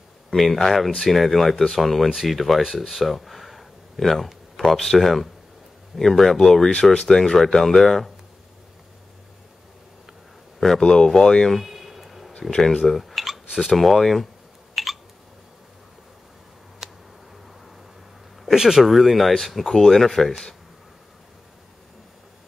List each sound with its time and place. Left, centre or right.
0.3 s speech: centre
6.7 s speech: left; by 8.1 s centre
10.8 s speech: centre
11.5 s a sound: centre
12.4 s speech: centre
12.8 s a sound: centre
13.7 s speech: centre
14.8 s a sound: centre
16.8 s tick: centre
18.4 s speech: centre